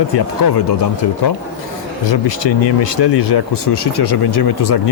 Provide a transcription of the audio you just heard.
Jabłkowy dodam tylko, żebyście nie myśleli, że jak usłyszycie, że będziemy tu.